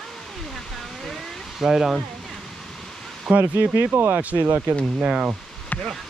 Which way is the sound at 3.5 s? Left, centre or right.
Right.